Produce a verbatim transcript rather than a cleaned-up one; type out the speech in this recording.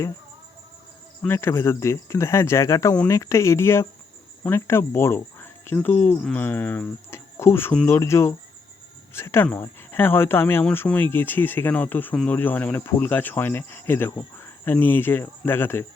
অনেকটা ভেতর দিয়ে, কিন্তু হ্যাঁ, জায়গাটা অনেকটা এরিয়া অনেকটা বড়, কিন্তু খুব সৌন্দর্য সেটা নয়। হ্যাঁ, হয়তো আমি এমন সময় গেছি সেখানে অত সৌন্দর্য হয় না, মানে ফুল গাছ হয় না। এই দেখো, নিয়ে এসে দেখাতে।